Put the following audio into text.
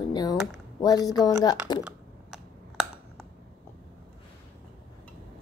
No. What is going on?